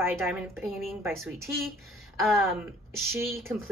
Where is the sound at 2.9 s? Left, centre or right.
Right.